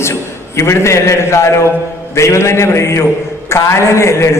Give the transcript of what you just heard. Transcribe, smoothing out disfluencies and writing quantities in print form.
ഇവിടുത്തെ എല്ലാം എടുത്താലോ ദൈവം തന്നെ പ്രയോഗിച്ചു. കാലനെ എല്ലാം.